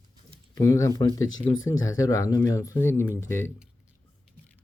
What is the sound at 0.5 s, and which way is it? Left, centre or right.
Speech, centre.